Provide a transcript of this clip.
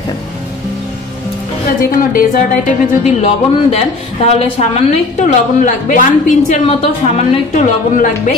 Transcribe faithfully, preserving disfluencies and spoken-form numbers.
যে কোনো ডেজার্ট আইটেমে যদি লবণ দেন তাহলে সামান্য একটু লবণ লাগবে, ওয়ান পিঞ্চের মতো সামান্য একটু লবণ লাগবে।